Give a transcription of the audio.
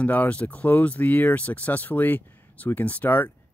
To close the year successfully so we can start